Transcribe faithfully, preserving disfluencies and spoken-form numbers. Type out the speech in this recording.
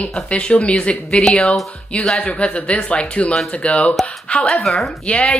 Official music video. You guys requested this like two months ago. However, yeah,